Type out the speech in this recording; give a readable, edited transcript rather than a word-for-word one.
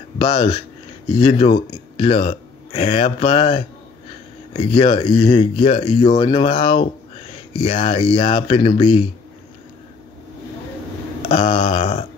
Boss, you do, look, have fun. Yeah, you in the house. Yeah, y'all finna be.